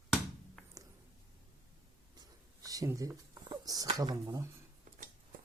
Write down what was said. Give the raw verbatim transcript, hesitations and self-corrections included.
Şimdi sıkalım bunu.